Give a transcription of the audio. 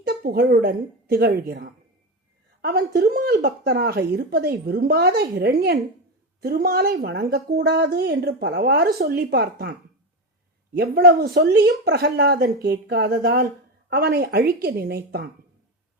புகழுடன் திகழ்கிறான். அவன் திருமால் பக்தனாக இருப்பதை விரும்பாத ஹிரண்யன் திருமாலை வணங்கக்கூடாது என்று பலவாறு சொல்லி பார்த்தான். எவ்வளவு சொல்லியும் பிரகலாதன் கேட்காததால் அவனை அழிக்க நினைத்தான்.